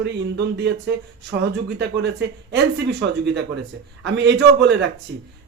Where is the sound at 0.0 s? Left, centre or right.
Right.